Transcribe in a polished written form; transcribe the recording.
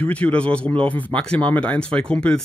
Security oder sowas rumlaufen, maximal mit ein, zwei Kumpels.